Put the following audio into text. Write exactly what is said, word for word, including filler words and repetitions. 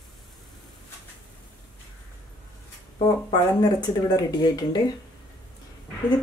ഇപ്പോൾ പഴം നിറച്ചത് ഇവിടെ റെഡി ആയിട്ടുണ്ട്. ഇത്.